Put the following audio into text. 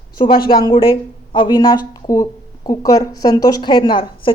Subhash Gangude, Avinash cooker, Santosh Khairnar.